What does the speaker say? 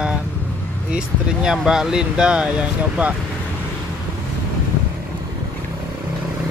Istrinya Mbak Linda yang nyoba.